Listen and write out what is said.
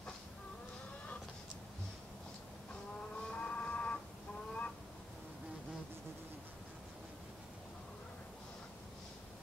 (no speech)